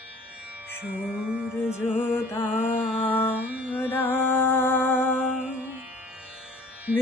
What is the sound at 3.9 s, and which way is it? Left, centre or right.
Music, left.